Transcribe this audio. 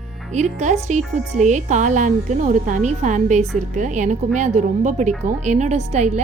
இருக்க ஸ்ட்ரீட் ஃபுட்ஸ்லேயே காளானுக்குன்னு ஒரு தனி ஃபேன் பேஸ் இருக்குது. எனக்குமே அது ரொம்ப பிடிக்கும். என்னோடய ஸ்டைலில்.